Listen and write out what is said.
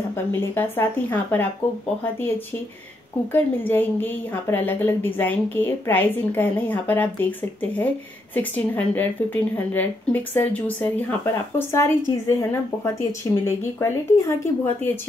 यहाँ पर मिलेगा। साथ ही यहाँ पर आपको बहुत ही अच्छी कुकर मिल जाएंगे यहाँ पर अलग अलग डिज़ाइन के। प्राइस इनका है ना यहाँ पर आप देख सकते हैं 1600, 1500। मिक्सर, जूसर, यहाँ पर आपको सारी चीज़ें है ना बहुत ही अच्छी मिलेगी। क्वालिटी यहाँ की बहुत ही अच्छी।